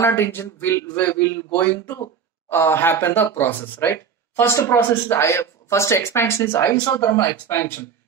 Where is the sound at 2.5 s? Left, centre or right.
Left.